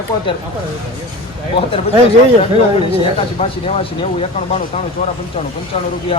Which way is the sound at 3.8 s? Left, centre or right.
Centre.